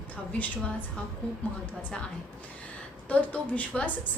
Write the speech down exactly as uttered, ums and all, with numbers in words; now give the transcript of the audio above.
हा विश्वास हा खूप महत्त्वाचा आहे. तर तो विश्वास.